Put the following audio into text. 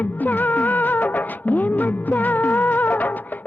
மச்சான், ஏ மச்சான்.